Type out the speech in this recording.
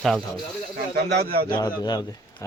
थांब थांब. थांब, जाऊ दे, जाऊ दे. जाऊ दे, जाऊ दे.